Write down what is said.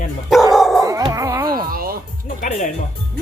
เอา เอา เอา นกกัดได้เลยบ่